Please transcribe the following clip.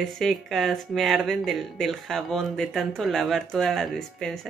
Secas, me arden del jabón de tanto lavar toda la despensa.